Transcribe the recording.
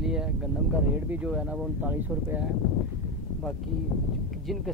है। गंदम का रेट भी जो है ना वो 3900 रुपये है। बाकी जिन।